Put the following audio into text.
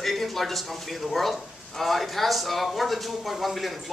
18th largest company in the world. It has more than 2.1 million employees.